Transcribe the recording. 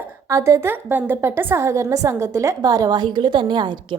അതത് ബന്ധപ്പെട്ട സഹകരണ സംഘത്തിലെ ഭാരവാഹികൾ തന്നെ ആയിരിക്കും.